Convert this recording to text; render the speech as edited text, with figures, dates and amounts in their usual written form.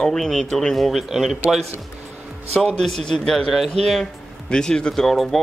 Or we need to remove it and replace it. So this is it guys right here. This is the throttle.